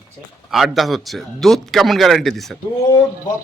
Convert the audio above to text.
8 দাঁত হচ্ছে। দুধ কেমন গ্যারান্টি দিচ্ছেন? দুধ।